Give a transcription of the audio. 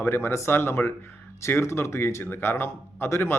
അവരെ മനസ്സാൽ നമ്മൾ ചേർത്ത് നിർത്തുകയും ചെയ്യുന്നത്. കാരണം അതൊരു